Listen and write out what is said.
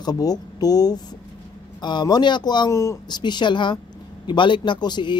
Kabuok 2. Mao ni ako ang special ha. Ibalik na ko si.